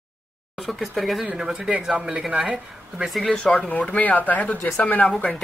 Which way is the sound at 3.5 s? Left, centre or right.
Left.